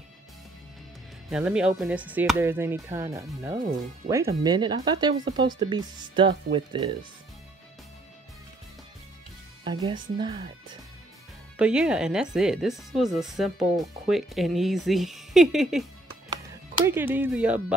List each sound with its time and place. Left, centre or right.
1.3 s speech: centre
9.7 s speech: centre
11.5 s speech: centre
16.8 s speech: centre